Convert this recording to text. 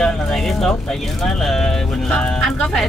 Là này cái tốt, tại vì nó nói là Quỳnh là Anh có phải.